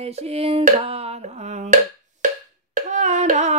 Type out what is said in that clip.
신산항 하나.